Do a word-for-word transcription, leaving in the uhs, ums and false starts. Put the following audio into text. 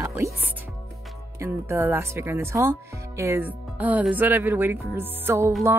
Not least, and the last figure in this haul is, oh, this is what I've been waiting for for so long.